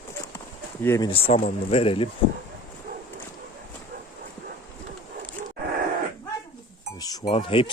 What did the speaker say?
Yemini samanını verelim. Ve şu an hepsi.